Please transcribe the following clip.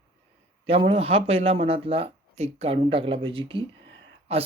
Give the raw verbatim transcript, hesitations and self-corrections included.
त्यामुळं हा पहिला मनातला एक काढून टाकला पाहिजे की.